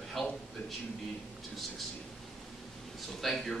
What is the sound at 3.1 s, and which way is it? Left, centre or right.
Speech, centre.